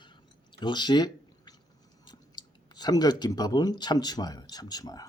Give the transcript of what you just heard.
역시 삼각김밥은 참치마요. 참치마요.